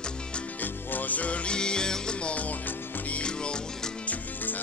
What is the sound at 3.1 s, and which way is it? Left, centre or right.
Music, left.